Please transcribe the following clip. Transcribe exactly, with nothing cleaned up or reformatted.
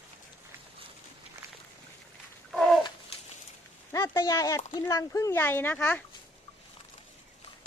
นาตยาแอบกินรังผึ้งใหญ่นะคะ